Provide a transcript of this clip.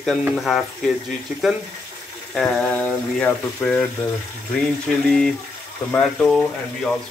Half kg chicken, and we have prepared the green chili, tomato, and we also